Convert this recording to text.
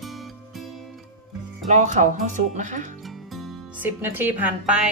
รอข้าวเฮาสุกนะคะ 10 นาทีผ่านไป